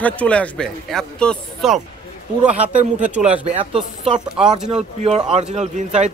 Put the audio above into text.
চলে আসবে, এত সফট, পুরো হাতের মুঠে চলে আসবে, এত soft, original pure original Bin Saeed.